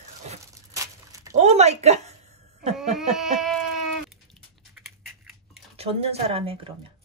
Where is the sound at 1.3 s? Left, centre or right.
Right.